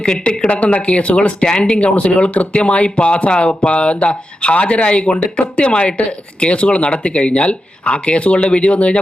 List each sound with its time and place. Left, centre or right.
0.0 s speech: centre
0.4 s speech: left